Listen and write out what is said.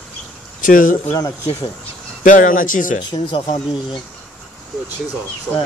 就是不让它积水，不要让它积水。清扫放冰箱。要清扫。